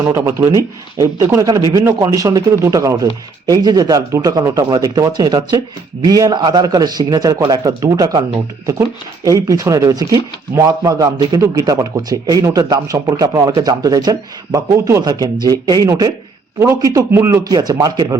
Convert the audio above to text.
Note আমরা তুলে নিই। এই দেখুন, এখানে বিভিন্ন কন্ডিশনে কিন্তু 2 টাকা নোটে, এই যে যে 2 টাকার নোটটা আপনারা দেখতে পাচ্ছেন, এটা হচ্ছে বিএন আদারকারের সিগনেচার করা একটা 2 টাকার নোট। দেখুন, এই পিছনে রয়েছে কি মহাত্মা গান্ধী কিন্তু গীতা পাঠ করছে। এই নোটের দাম সম্পর্কে আপনারা অনেকে জানতে চাইছেন বা কৌতূহল থাকেন যে এই নোটের প্রকৃত মূল্য কি আছে, মার্কেট ভ্যালু।